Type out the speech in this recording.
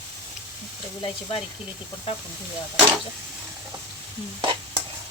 इकडे विलायची बारीक केली, ती पण टाकून घेऊया आता.